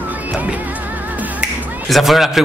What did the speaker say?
También. Esas fueron las preguntas.